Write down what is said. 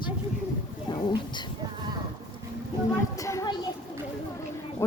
От. От.